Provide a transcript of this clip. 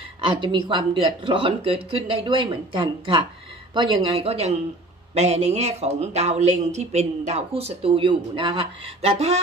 อาจจะมีความเดือดร้อนเกิดขึ้นได้ด้วยเหมือนกันค่ะ เพราะยังไงก็ยังแปลในแง่ของดาวเล็งที่เป็นดาวคู่ศัตรูอยู่นะคะ แต่ถ้า